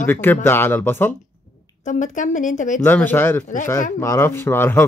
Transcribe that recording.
بالكبده على البصل. طب ما تكمل انت بقيت. لا مش عارف، مش عارف، ما أعرفش.